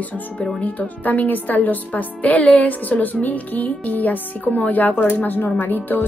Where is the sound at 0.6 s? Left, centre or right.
Left.